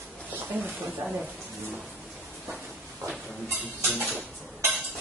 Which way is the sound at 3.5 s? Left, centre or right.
Right.